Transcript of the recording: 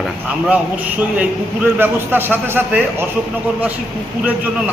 আমরা অবশ্যই এই কুকুরের ব্যবস্থার সাথে সাথে অশোকনগরবাসী কুকুরের জন্য।